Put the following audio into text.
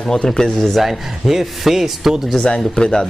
Uma outra empresa de design refez todo o design do Predador.